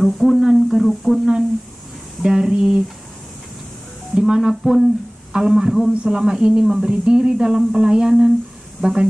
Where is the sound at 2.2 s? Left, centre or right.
Centre.